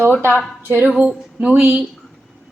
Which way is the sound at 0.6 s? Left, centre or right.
Right.